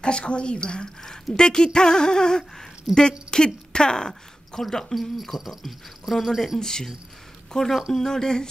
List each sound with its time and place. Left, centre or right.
0.0 s speech: left; by 4.9 s centre
5.4 s speech: centre
6.6 s speech: centre